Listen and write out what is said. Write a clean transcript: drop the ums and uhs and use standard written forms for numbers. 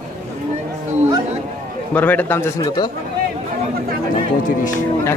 বড় ভাইটার দাম চাচ্ছেন কত? 35।